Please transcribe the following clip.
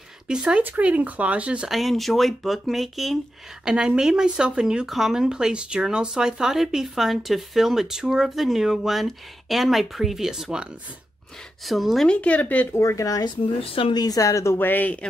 Besides creating collages, I enjoy bookmaking, and I made myself a new commonplace journal, so I thought it'd be fun to film a tour of the new one and my previous ones. So let me get a bit organized, move some of these out of the way, and